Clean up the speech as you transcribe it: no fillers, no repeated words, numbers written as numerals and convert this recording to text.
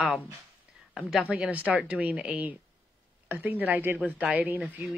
I'm definitely going to start doing a thing that I did with dieting a few